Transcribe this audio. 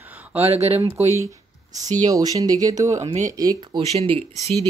और अगर हम कोई सी या ओशन देखें तो हमें एक ओशन सी।